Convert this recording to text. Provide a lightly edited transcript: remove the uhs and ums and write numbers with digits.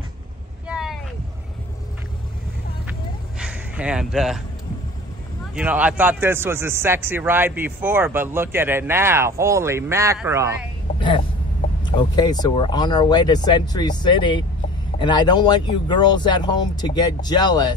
Yay. And, you know, I thought this was a sexy ride before, but look at it now. Holy mackerel. Right. Okay, so we're on our way to Century City, and I don't want you girls at home to get jealous.